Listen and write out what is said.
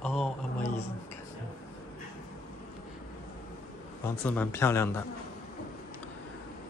哦，amazing，房子蛮漂亮的。